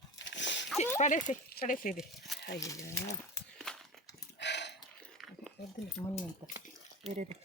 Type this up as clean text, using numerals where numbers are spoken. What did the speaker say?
ఛీ, పడేసి పడేసి ఇది. అయ్యో, వద్దులే, ముళ్ళంతా వేరేది.